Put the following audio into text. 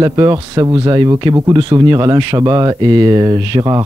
La peur, ça vous a évoqué beaucoup de souvenirs, Alain Chabat et Gérard.